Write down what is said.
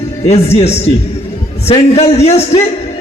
SGST, central GST.